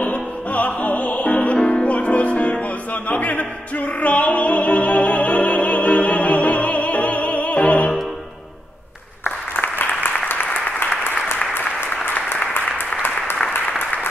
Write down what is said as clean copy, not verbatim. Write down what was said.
A howl, for 'twas here was a noggin to roll.